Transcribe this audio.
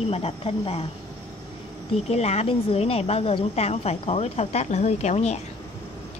Mà đặt thân vào thì cái lá bên dưới này bao giờ chúng ta cũng phải có cái thao tác là hơi kéo nhẹ.